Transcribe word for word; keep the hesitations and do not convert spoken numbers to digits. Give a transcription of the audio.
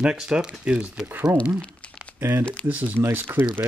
Next up is the chrome, and this is a nice clear bag.